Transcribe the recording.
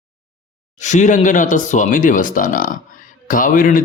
ಶ್ರೀರಂಗನಾಥ ಸ್ವಾಮಿ ದೇವಸ್ಥಾನ. ಕಾವೇರಿ.